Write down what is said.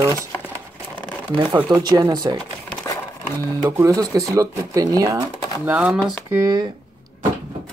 Me faltó Genesect. Lo curioso es que sí lo tenía, nada más que.